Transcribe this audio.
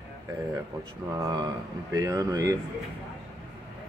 Continuar me empenhando aí.